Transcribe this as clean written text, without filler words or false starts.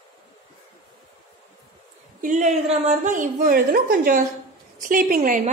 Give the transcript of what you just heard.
இல்ல எழுதுற மாதிரி தான் இவ்வும் எழுதணும், கொஞ்சம் ஸ்லீப்பிங் லைன்.